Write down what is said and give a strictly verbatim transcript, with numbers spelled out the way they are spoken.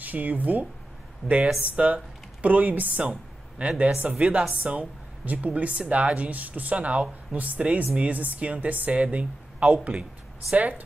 Desta proibição, né, dessa vedação de publicidade institucional nos três meses que antecedem ao pleito, certo?